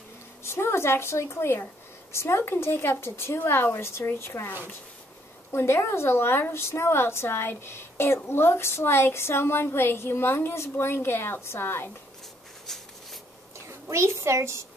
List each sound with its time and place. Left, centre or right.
0.4 s a woman's voice: left
12.6 s writing: centre
13.7 s a woman's voice: right